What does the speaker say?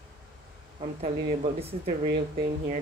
I'm telling you, but this is the real thing here.